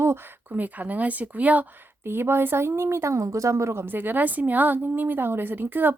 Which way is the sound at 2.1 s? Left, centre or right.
Right.